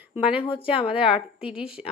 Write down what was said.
মানে হচ্ছে আমাদের 38।